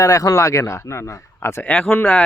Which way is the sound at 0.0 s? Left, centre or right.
Left.